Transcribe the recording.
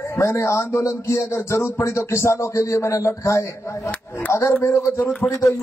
मैंने आंदोलन किए, अगर जरूरत पड़ी तो किसानों के लिए मैंने लठ खाए, अगर मेरे को जरूरत पड़ी तो।